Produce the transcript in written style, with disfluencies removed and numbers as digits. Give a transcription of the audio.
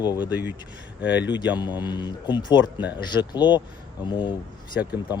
Видають людям комфортне житло, всяким там.